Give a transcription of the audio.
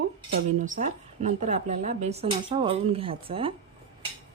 चवीनुसार. नंतर आपल्याला बेसन असं वळून घ्यायचं आहे.